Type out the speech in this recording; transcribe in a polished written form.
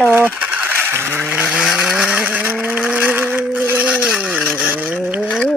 Hello.